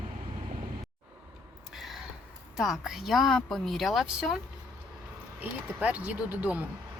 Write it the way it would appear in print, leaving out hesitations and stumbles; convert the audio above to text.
Так, я поміряла все і тепер їду додому.